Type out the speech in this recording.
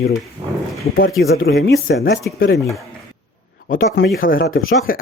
У партії за друге місце Нестік переміг. Отак ми їхали грати в шахи.